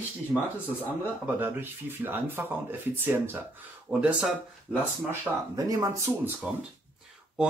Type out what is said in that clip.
Richtig macht, ist das andere, aber dadurch viel, viel einfacher und effizienter. Und deshalb lass mal starten. Wenn jemand zu uns kommt